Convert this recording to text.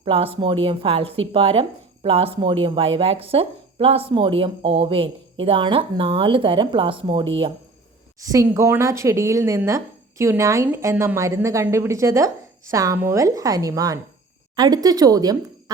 Plasmodium falciparum, Plasmodium vivax, Plasmodium ovale. ഇതാണ് 4 തരം Plasmodium. Cinchona ചെടിയിൽ നിന്ന് ക്യുനൈൻ എന്ന മരുന്ന് കണ്ടുപിടിച്ചത് സാമുവൽ ഹനിമാൻ. അടുത്ത ചോദ്യം.